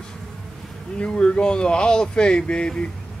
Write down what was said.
You knew we were going to the Hall of Fame, baby.